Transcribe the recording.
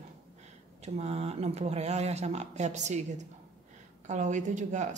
Cuma 60 real ya sama Pepsi gitu. Kalau itu juga.